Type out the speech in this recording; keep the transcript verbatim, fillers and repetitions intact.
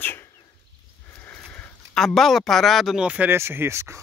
A bala parada não oferece risco.